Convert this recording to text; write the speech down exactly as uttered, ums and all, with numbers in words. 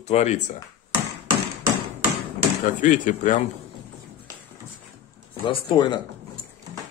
Творится. Как видите, прям достойно.